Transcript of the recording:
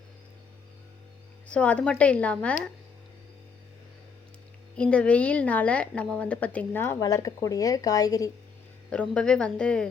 So அது மட்டும் இல்லாமல் இந்த வெயில்னால் நம்ம வந்து பார்த்திங்கன்னா வளர்க்கக்கூடிய காய்கறி ரொம்பவே வந்து.